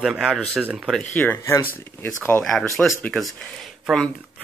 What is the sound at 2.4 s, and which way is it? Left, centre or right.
Speech, centre.